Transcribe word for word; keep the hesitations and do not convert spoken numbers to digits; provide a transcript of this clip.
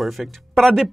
Perfect, para depois.